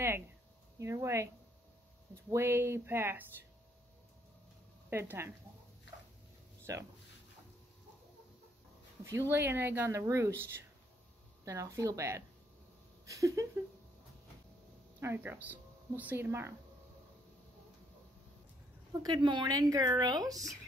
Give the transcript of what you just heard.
Egg. Either way, it's way past bedtime. So, if you lay an egg on the roost, then I'll feel bad. Alright, girls. We'll see you tomorrow. Well, good morning, girls.